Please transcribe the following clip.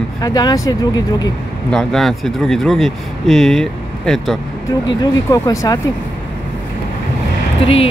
A danas je drugi drugi. Da, danas je drugi drugi i eto. Drugi drugi, koliko je sati? 3.